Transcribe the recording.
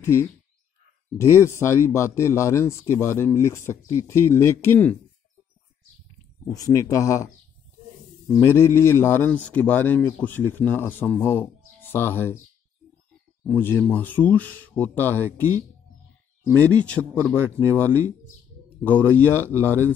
थी, ढेर सारी बातें लॉरेंस के बारे में लिख सकती थी, लेकिन उसने कहा, मेरे लिए लॉरेंस के बारे में कुछ लिखना असंभव सा है। मुझे महसूस होता है कि मेरी छत पर बैठने वाली गौरैया लॉरेंस।